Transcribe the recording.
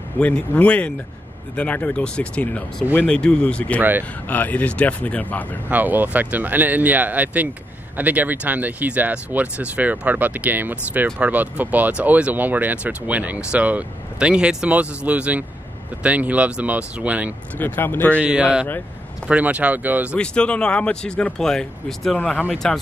When they're not going to go 16-0. So when they do lose a game, it is definitely going to bother him. How it will affect him. And yeah, I think every time that he's asked what's his favorite part about the game, what's his favorite part about the football, it's always a one-word answer. It's winning. So the thing he hates the most is losing. The thing he loves the most is winning. It's a good combination in life, right? It's pretty much how it goes. We still don't know how much he's going to play. We still don't know how many times